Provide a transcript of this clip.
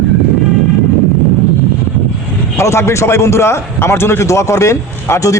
ভালো থাকবেন সবাই বন্ধুরা, আমার জন্য একটু দোয়া করবেন। আর যদি